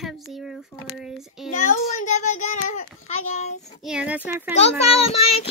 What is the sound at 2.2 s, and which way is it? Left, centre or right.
Child singing, left.